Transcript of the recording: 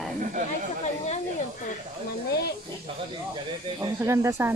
Ay, sa kanya, ano yun po? Mani. Oh, maganda sana.